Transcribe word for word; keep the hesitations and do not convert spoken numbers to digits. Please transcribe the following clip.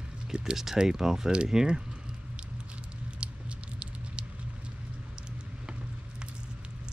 Get this tape off of it here.